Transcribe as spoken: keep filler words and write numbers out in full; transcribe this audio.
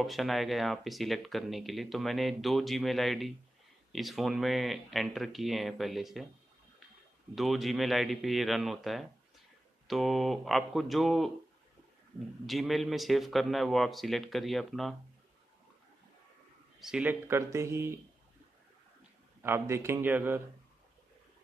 Option आएगा यहाँ पे सिलेक्ट करने के लिए। तो मैंने दो जीमेल आईडी इस फ़ोन में एंटर किए हैं पहले से, दो जीमेल आईडी पे ये रन होता है। तो आपको जो जीमेल में सेव करना है वो आप सिलेक्ट करिए अपना। सिलेक्ट करते ही आप देखेंगे अगर।